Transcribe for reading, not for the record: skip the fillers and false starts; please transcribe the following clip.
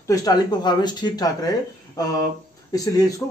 तो Starlink performance ठीक ठाक रहे, इसलिए इसको।